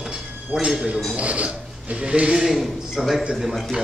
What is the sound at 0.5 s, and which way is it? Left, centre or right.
Speech, right.